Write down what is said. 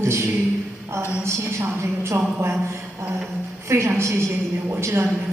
去欣赏这个壮观，非常谢谢你们，我知道你们。